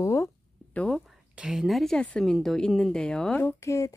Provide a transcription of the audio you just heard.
또 개나리 자스민도 있는데요. 이렇게.